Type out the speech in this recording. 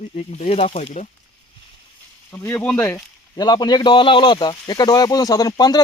एक मिनिट, हे दाखवा इकडं. समजा हे बोंद आहे, याला आपण एक डोळा लावला होता. एका डोळ्यापासून साधारण 15.